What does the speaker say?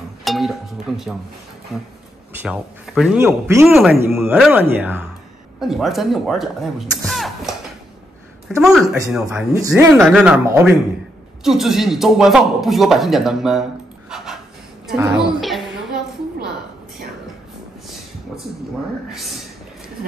这么一整是不是更香？嗯，飘，不是你有病吧？你魔怔了你啊？那你玩真的，我玩假的还不行？还这么恶心呢！我发现你指定哪这哪毛病你？就咨询你州官放火，不许我百姓点灯吗？哎我恶心都要吐了！天呐，我自己玩。